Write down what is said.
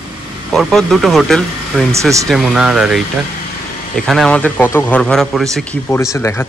পরপর দুটো hotel, princess day Munnar আর এইটা। এখানে আমাদের কত ঘর ভাড়া পড়েছে, কি পড়েছে দেখা।